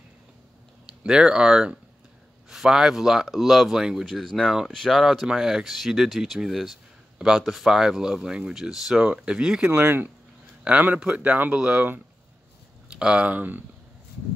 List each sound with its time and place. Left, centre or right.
1.0 s speech: centre
4.0 s speech: centre
9.8 s speech: right
11.5 s speech: centre
12.9 s speech: centre